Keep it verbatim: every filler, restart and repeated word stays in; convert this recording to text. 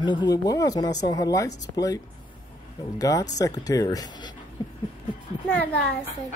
Knew who it was when I saw her license plate. That was God's secretary. Not God's secretary.